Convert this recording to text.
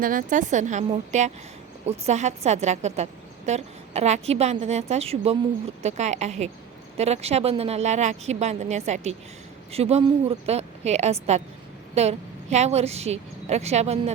बंधनाचा सण हा मोठ्या उत्साहात साजरा करतात. तर राखी बांधण्याचा शुभ मुहूर्त काय आहे? तर रक्षाबंधनाला राखी बांधण्यासाठी शुभ मुहूर्त हे असतात. तर ह्या वर्षी रक्षाबंधन.